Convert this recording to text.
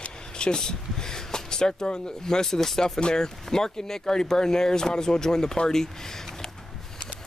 Just start throwing most of the stuff in there. Mark and Nick already burned theirs. Might as well join the party.